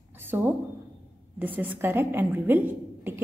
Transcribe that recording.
So this is correct and we will tick.